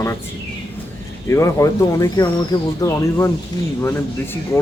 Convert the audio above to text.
বানাচ্ছি। এবার হয়তো অনেকে আমাকে বলতে অনির্বাণ কি মানে বেশি গরম।